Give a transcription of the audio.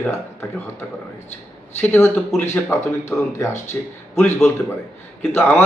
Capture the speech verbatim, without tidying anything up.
তাকে হত্যা করা হয়েছে। সেটি হয়তো পুলিশের প্রাথমিক তদন্তে আসছে, পুলিশ বলতে পারে, কিন্তু আমার।